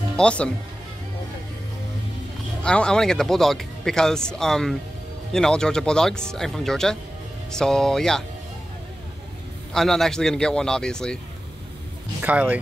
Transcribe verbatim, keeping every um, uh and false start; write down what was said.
Awesome. I, I want to get the Bulldog because, um, you know, Georgia Bulldogs. I'm from Georgia. So, yeah. I'm not actually gonna get one, obviously. Kylie.